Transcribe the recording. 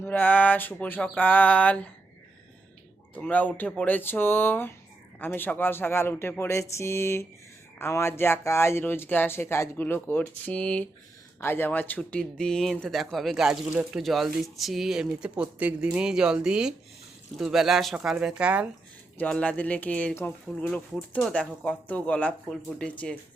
বন্ধুরা, শুভ সকাল। তোমরা উঠে পড়েছো? আমি সকাল সকাল উঠে পড়েছি। আমার যা কাজ রোজগার সে কাজগুলো করছি। আজ আমার ছুটির দিন, তো দেখো আমি গাছগুলো একটু জল দিচ্ছি। এমনিতে প্রত্যেক দিনই জল দিই, দুবেলা সকাল বিকাল। জল না দিলে কি এরকম ফুলগুলো ফুটতো? দেখো কত গোলাপ ফুল ফুটেছে।